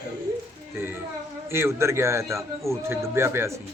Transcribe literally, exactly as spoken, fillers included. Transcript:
تے ایہہ اودھر گیا ہے تاں اوہ اوتھے ڈبیا پیا سی۔